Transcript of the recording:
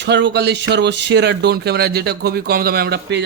সর্বকালের সর্বসেরা drone camera, যেটা খুবই কম দামে আমরা পেয়ে।